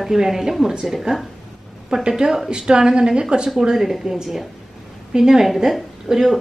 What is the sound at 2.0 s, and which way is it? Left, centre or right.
Speech, centre.